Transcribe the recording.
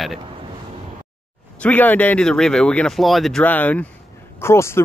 At it. So we're going down to the river. We're going to fly the drone across the